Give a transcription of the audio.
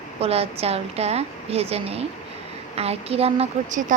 পোলাওর চালটা ভেজে নেই। আর কি রান্না করছি তা।